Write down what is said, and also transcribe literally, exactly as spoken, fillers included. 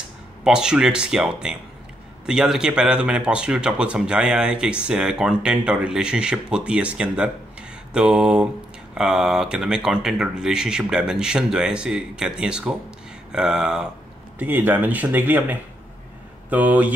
Postulates क्या होते हैं? तो याद रखिए, पहले तो मैंने पॉस्टुलेट्स आपको समझाया है कि इस कंटेंट और रिलेशनशिप होती है इसके अंदर। तो क्या नाम है, कंटेंट और रिलेशनशिप डायमेंशन जो है इसे कहते हैं इसको। ठीक है, ये डायमेंशन देख लिया आपने। तो।